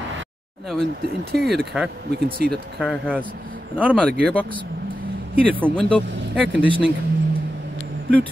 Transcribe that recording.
Now in the interior of the car, we can see that the car has an automatic gearbox, heated front window, air conditioning, Bluetooth.